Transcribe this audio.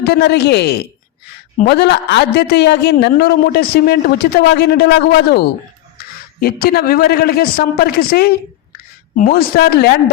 ಜನರಿಗೆ ಮೊದಲ ಆದ್ಯತೆಯಾಗಿ 400 ಮೂಟೆ ಸಿಮೆಂಟ್ ಉಚಿತವಾಗಿ ನೀಡಲಾಗುವುದು. ಹೆಚ್ಚಿನ ವಿವರಗಳಿಗೆ ಸಂಪರ್ಕಿಸಿ Moon star land.